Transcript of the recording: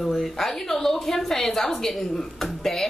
You know, Lil Kim fans, I was getting bashed.